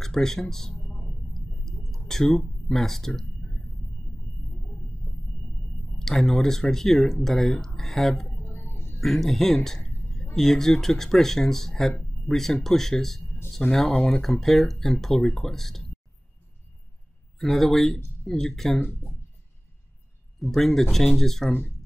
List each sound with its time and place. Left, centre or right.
0.0 s clicking: centre
5.9 s speech: centre
8.5 s music: left
9.0 s speech: centre
17.4 s speech: centre
20.3 s speech: centre